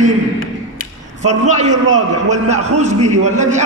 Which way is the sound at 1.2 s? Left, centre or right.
Right.